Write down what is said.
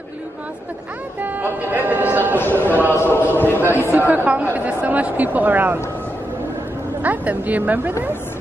Blue Mosque with Adam. He's super calm because there's so much people around. Adam, do you remember this?